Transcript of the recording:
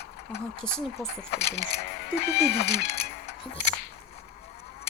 Aha, kesin impostor demiş. Hayır.